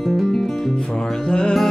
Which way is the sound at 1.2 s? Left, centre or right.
Centre.